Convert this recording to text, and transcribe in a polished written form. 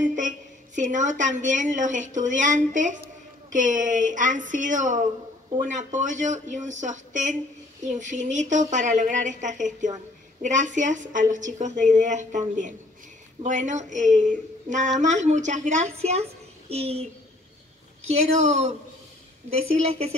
Sino también los estudiantes que han sido un apoyo y un sostén infinito para lograr esta gestión. Gracias a los chicos de Ideas también. Bueno, nada más, muchas gracias y quiero decirles que se